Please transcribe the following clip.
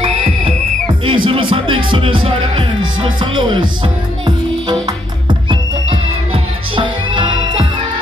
Easy, Mr. Dixon inside the ends, Mr. Lewis.